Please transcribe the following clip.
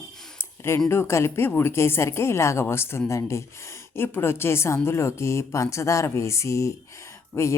రెండు కలిపి ఉడికేసరికి ఇలాగ వస్తుందండి. ఇప్పుడు వచ్చేసి అందులోకి పంచదార వేసి.